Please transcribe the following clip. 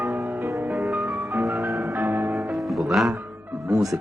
Була музика.